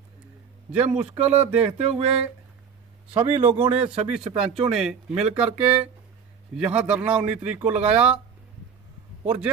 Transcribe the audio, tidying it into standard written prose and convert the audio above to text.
ये मुश्किल देखते हुए सभी लोगों ने, सभी सरपंचों ने मिल करके यहाँ धरना 19 तारीख को लगाया। और ये।